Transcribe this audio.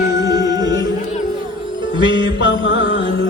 వేపమాను.